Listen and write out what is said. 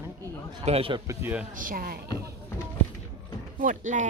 นั่นเองค่ะ Da hast du etwa die ใช่ หมดแล้ว